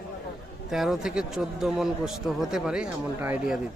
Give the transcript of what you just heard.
13 থেকে 14 মন গোস্ত হতে পারে এমনটা আইডিয়া দিচ্ছে।